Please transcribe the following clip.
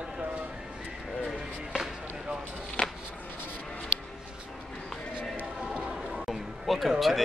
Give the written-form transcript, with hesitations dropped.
Welcome to the